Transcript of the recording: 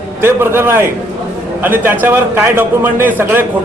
ते प्रकरण आहे आणि त्याच्यावर काय डॉक्युमेंट नाही, सगळे खोटे.